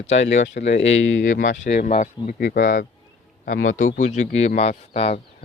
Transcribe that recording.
চাইলে আসলে এই মাসে মাছ বিক্রি করার মতো উপযোগী মাছ তার।